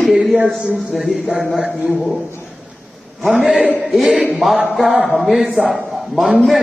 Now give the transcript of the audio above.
Career choose नहीं करना क्यों हो? हमें एक बात का हमेशा मन में।